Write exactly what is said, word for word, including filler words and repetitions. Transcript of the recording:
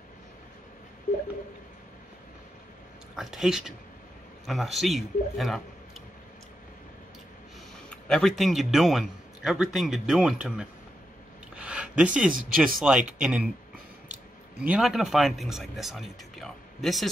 I taste you, and I see you, and I, everything you're doing, everything you're doing to me. This is just like an, you're not gonna find things like this on YouTube, y'all. This is